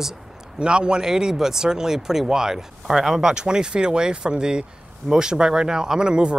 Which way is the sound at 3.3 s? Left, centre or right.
Centre.